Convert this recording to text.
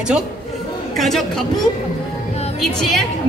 가족, couple. 이제.